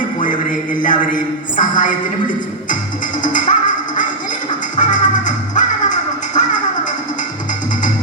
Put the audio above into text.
പോയവരെ എല്ലാവരെയും സഹായത്തിന് വിളിച്ചു.